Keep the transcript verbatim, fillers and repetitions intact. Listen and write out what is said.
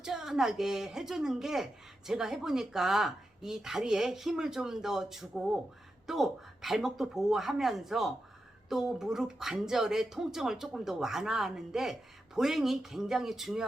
꾸준하게 해주는 게 제가 해보니까 이 다리에 힘을 좀 더 주고 또 발목도 보호하면서 또 무릎 관절의 통증을 조금 더 완화하는데 보행이 굉장히 중요.